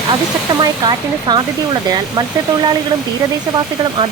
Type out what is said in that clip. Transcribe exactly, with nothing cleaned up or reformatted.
അതിശക്തമായ കാറ്റിന് സാധ്യതയുള്ളതിനാൽ മത്സ്യത്തൊഴിലാളികളും തീരദേശവാസികളും.